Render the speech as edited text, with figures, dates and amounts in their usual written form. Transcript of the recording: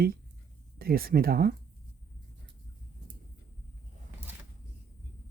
되겠습니다.